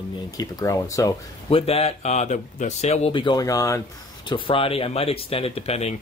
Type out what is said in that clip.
and keep it growing. So with that, the sale will be going on to Friday. I might extend it depending.